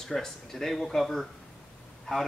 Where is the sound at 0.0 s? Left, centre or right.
Centre.